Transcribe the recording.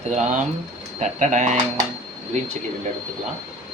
எடுத்துக்கலாம். டட்டடாங். Green chilli ரெண்டு எடுத்துக்கலாம்.